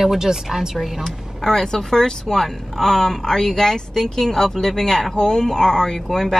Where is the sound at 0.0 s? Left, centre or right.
Centre.